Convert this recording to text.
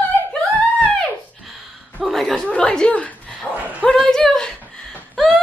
My gosh! Oh my gosh, what do I do? What do I do?